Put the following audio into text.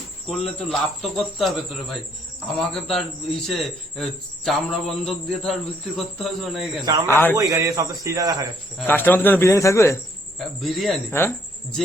করলে তো লাভ তো করতে হবে তোরে ভাই, আমাকে তো আর ইসে চামড়া বন্ধক দিয়ে তো আর বিক্রি করতে হবে না এখানে। চামড়া কই গাড়ি সব তো সিধা দেখা যাচ্ছে। কাস্টমারদের জন্য বিরিয়ানি থাকবে? হ্যাঁ, বিরিয়ানি। হ্যাঁ। যে।